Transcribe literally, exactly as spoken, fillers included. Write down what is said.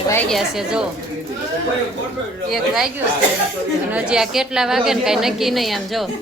વાગ્યા છે જો, એક વાગ્યો છે અને હજી આ કેટલા વાગે ને કઈ નક્કી નહીં. આમ જો.